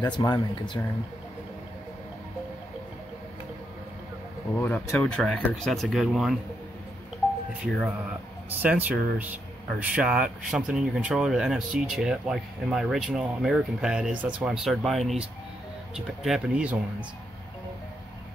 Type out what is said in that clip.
That's my main concern. We'll load up TowTracker because that's a good one. If your sensors are shot or something in your controller, the NFC chip, like in my original American pad is, that's why I'm started buying these Japanese ones.